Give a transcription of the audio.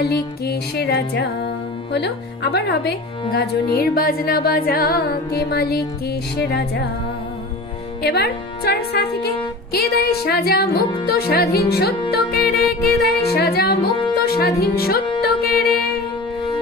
মালিক কে সে রাজা হলো। আবার হবে গাজনের বাজনা বাজা, কে মালিক কে সে রাজা। এবার চরণ সা থেকে কে দেয় সাজা মুক্ত স্বাধীন সত্য কেড়ে, কে দেয় সাজা মুক্ত স্বাধীন সত্য কেড়ে।